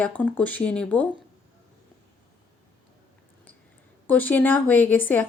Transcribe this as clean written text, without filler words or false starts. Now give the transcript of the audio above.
এখন কষিয়ে নেব। কষিয়ে নেওয়া হয়ে গেছে।